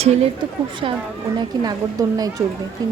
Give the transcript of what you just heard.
ছেলের তো খুব সাধ, ও নাকি নাগরদোলনায় চড়বে।